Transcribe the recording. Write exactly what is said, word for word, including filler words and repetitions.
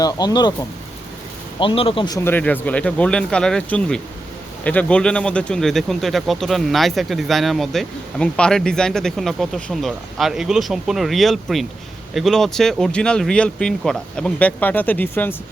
অন্যরকম অন্যরকম সুন্দর এই ড্রেসগুলো। এটা গোল্ডেন কালারের চুনরি, এটা গোল্ডেনের মধ্যে চুনরি। দেখুন তো এটা কতটা নাইস একটা ডিজাইনের মধ্যে, এবং পাড়ের ডিজাইনটা দেখুন না কত সুন্দর। আর এগুলো সম্পূর্ণ রিয়েল প্রিন্ট, এগুলো হচ্ছে original real print করা, এবং ব্যাক পার্টাতে ডিফারেন্স।